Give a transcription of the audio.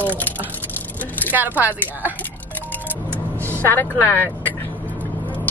Gotta pause it, y'all. Shot o'clock.